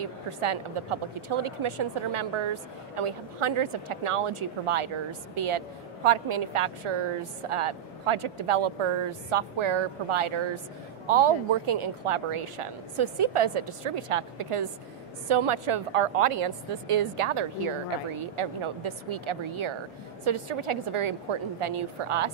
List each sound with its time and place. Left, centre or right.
0.0 s a woman's voice: right